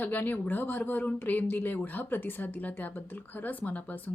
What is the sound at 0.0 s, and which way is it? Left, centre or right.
A woman's voice, left.